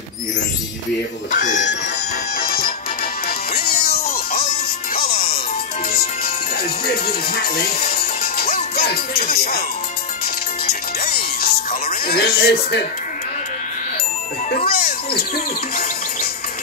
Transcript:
You know, you'd be able to see it. Wheel of Colors. He got his ribs in his hat, Link. Welcome to the show. Today's color is And then they said, red.